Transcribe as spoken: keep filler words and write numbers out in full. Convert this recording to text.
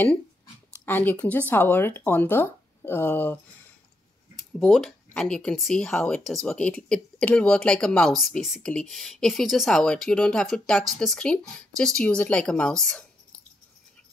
And you can just hover it on the uh, board and you can see how it is working. It, it, it'll work like a mouse basically. If you just hover it, you don't have to touch the screen, just use it like a mouse.